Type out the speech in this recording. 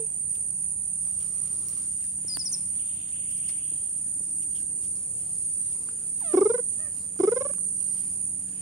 (no speech)